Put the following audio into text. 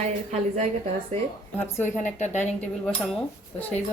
খালি জায়গাটা আছে, ভাবছি ওইখানে একটা ডাইনিং টেবিল বসামো। তো সেই।